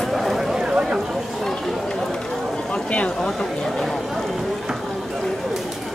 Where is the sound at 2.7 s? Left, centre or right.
Centre.